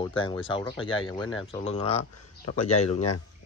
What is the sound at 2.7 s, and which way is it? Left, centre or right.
Speech, left.